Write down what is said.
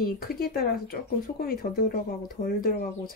이 크기에 따라서 조금 소금이 더 들어가고 덜 들어가고.